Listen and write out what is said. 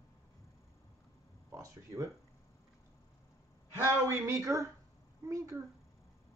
Foster Hewitt. Howie Meeker. Meeker.